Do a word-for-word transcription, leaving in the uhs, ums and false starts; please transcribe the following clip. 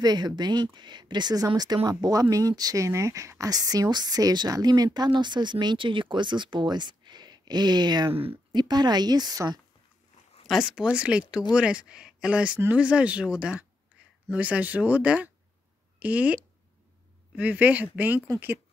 Viver bem, precisamos ter uma boa mente, né? Assim, ou seja, alimentar nossas mentes de coisas boas. É, e para isso, as boas leituras, elas nos ajudam, nos ajuda e viver bem com o que.